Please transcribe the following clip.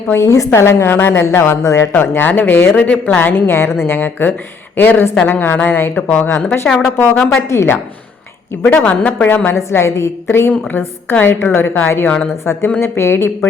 ഇപ്പോൾ ഈ സ്ഥലം കാണാനല്ല വന്നത് കേട്ടോ. ഞാൻ വേറൊരു പ്ലാനിങ് ആയിരുന്നു ഞങ്ങൾക്ക്, വേറൊരു സ്ഥലം കാണാനായിട്ട് പോകാമെന്ന്. പക്ഷെ അവിടെ പോകാൻ പറ്റിയില്ല. ഇവിടെ വന്നപ്പോഴാണ് മനസ്സിലായത് ഇത്രയും റിസ്ക് ആയിട്ടുള്ളൊരു കാര്യമാണെന്ന്. സത്യം പറഞ്ഞാൽ പേടി.